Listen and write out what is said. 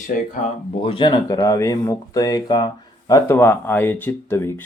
खा भोजन करावे मुक्त एका अथवा आयचित्त भिक्षा.